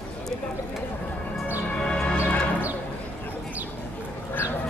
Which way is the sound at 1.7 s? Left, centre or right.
Centre.